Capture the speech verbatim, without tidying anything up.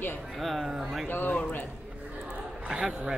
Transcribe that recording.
Yeah. Uh, my yellow or red? I have red.